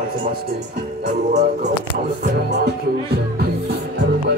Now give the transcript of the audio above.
To my stick, everywhere I go, I'ma stand my cues and peace. Everybody.